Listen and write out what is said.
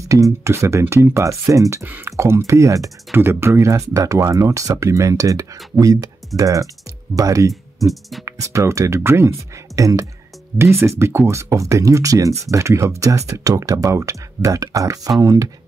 15 to 17% compared to the broilers that were not supplemented with the barley sprouted grains. And this is because of the nutrients that we have just talked about that are found